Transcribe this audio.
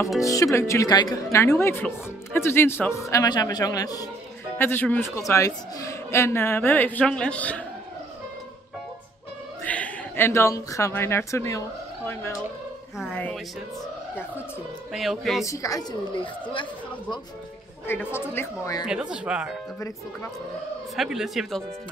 Superleuk dat jullie kijken naar een nieuwe weekvlog. Het is dinsdag en wij zijn bij zangles. Het is weer musical tijd. En we hebben even zangles. En dan gaan wij naar het toneel. Hoi Mel. Hi. Hoe is het? Ja, goed joh. Ben je oké? Wat zie ik eruit in het licht? Doe even vanaf boven. Oké, dan valt het licht mooier. Ja, dat is waar. Dan ben ik veel knapper. Fabulous, je bent altijd knap.